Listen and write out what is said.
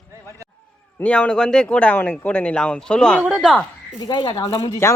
நீ அவனுக்கு வந்து கூட, அவனுக்கு கூட நில்லு, அவன் சொல்லுவான். கூட தான் இது கை காட்டு, அவன் தான் முடிஞ்சிச்சு.